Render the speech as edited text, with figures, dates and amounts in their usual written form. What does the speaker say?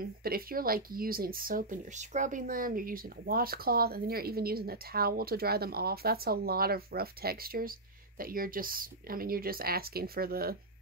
But if you're like using soap and you're scrubbing them, you're using a washcloth, and then you're even using a towel to dry them off, that's a lot of rough textures that you're just, I mean, you're just asking for the